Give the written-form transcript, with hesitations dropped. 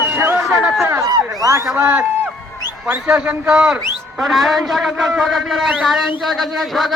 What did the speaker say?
शेवटच्या टप्प्यात. वा शाबास. परशा शंकर, टाळ्यांच्या गजरात स्वागत करा, टाळ्यांच्या गजरात स्वागत.